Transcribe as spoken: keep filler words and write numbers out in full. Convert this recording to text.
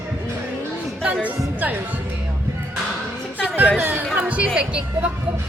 식단 진짜 열심히 해요. 식단을 열심히 삼시세끼 꼬박꼬박.